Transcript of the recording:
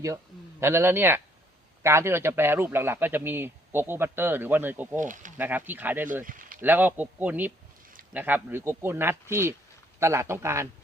เยอะดังนั้นแล้วเนี่ย การที่เราจะแปรรูปหลักๆ ก็จะมีโกโก้ butter หรือว่าเนยโกโก้นะครับที่ขายได้เลย แล้วก็โกโก้ nib นะครับหรือโกโก้ nut ที่ตลาดต้องการ